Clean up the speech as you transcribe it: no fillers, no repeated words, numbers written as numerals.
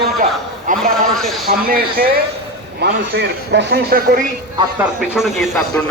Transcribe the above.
আমরা মানুষের সামনে এসে মানুষের প্রশংসা করি আর তার পেছনে গিয়ে তার দুর্নাম।